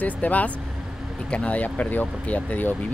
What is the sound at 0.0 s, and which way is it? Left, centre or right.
Speech, left.